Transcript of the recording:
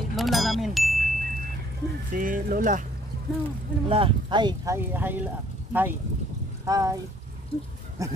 Lola namin. Si Lola. La, hi, hi, hi, la. Hi. Hi.